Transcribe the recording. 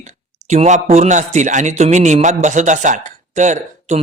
किंवा पूर्ण असतील आणि तुम्ही नियमात बसत असाल तर.